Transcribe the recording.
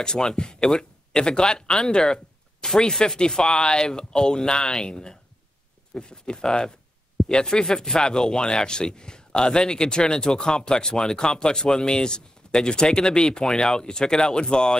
One. It would, if it got under 355.09, 355, yeah, 355.01 actually. Then it can turn into a complex one. The complex one means that you've taken the B point out, you took it out with volume.